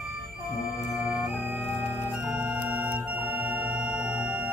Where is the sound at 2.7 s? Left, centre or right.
Right.